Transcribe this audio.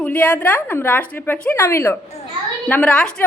ಹುಲಿ ಆದ್ರ ನಮ್ಮ ರಾಷ್ಟ್ರೀಯ ಪಕ್ಷಿ ನವಿಲು. ನಮ್ಮ ರಾಷ್ಟ್ರೀಯ.